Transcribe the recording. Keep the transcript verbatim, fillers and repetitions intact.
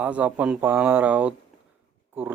आज आपण पाहणार आहोत.